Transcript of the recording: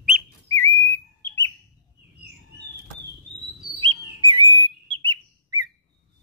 (no speech)